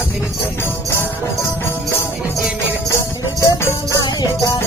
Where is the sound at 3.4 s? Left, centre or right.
Left.